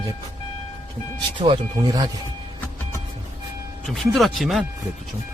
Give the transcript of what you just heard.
이제 좀 시트와 좀 동일하게 좀 힘들었지만 그래도 좀.